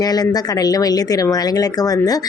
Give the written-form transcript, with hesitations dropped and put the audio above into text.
എന്താ, കടലിൽ വലിയ തിരമാലകളൊക്കെ വന്ന്.